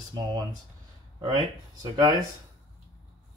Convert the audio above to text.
Small ones. All right, so guys,